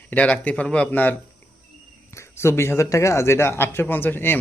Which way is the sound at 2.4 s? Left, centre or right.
Left.